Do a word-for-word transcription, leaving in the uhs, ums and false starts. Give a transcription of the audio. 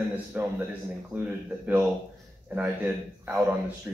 In this film that isn't included that Bill and I did out on the street.